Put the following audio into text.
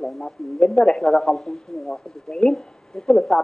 فلاي ناس من جدة، رحلة رقم 591 لكل الساعة.